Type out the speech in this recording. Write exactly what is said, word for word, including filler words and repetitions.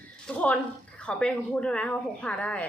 ทุกคนขอเป็นคำพูดได้ไหมว่าพกพาได้